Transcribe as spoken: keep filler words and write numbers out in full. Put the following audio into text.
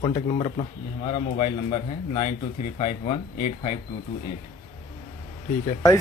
Contact number अपना। ये हमारा मोबाइल नंबर है nine two three five one eight five two two eight. ठीक है।